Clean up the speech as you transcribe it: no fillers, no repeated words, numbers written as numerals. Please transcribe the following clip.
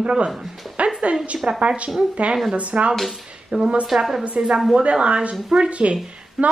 Problema. Antes da gente ir pra parte interna das fraldas, eu vou mostrar pra vocês a modelagem. Por quê?